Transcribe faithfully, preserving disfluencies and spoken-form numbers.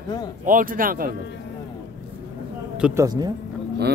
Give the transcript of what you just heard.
Oltidan qildi. To'rttasini?